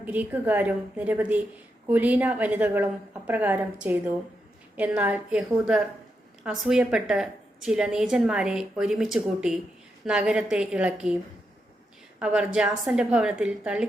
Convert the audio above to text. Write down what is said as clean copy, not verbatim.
ഗ്രീക്കുകാരും നിരവധി കുലീന വനിതകളും അപ്രകാരം ചെയ്തു. എന്നാൽ യഹൂദർ അസൂയപ്പെട്ട് ചില നീചന്മാരെ ഒരുമിച്ചുകൂട്ടി നഗരത്തെ ഇളക്കി. അവർ ജാസന്റെ ഭവനത്തിൽ.